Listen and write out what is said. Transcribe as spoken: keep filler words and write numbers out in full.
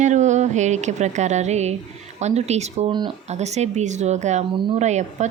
ತಜ್ಞರು ಹೇಳಿಕೆ ಪ್ರಕಾರ ರೀ, ಒಂದು ಟೀ ಸ್ಪೂನ್ ಅಗಸೆ ಬೀಜದೊಳಗೆ ಮುನ್ನೂರ ಎಪ್ಪತ್ತು.